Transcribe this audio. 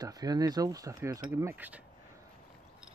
Stuff here and there's old stuff here. It's like a mixed.